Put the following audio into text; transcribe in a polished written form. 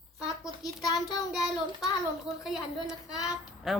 ฝากกดติดตามช่องยายหล่นป้าหล่นคนขยันด้วยนะครับ เอา